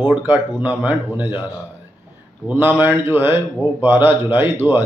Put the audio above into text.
Board का tournament होने जा रहा है। टूर्नामेंट जो है वो 12 जुलाई 2000।